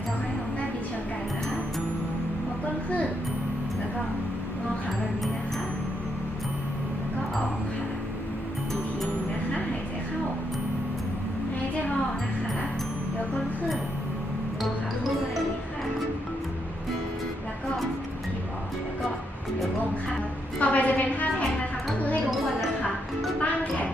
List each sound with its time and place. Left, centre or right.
20.6 s a sound: left
21.9 s music: left
23.4 s music: left